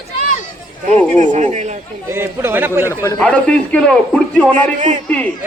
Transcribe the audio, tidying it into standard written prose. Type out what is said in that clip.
हो हो हो 38 किलो पुढची होणारी कुस्ती.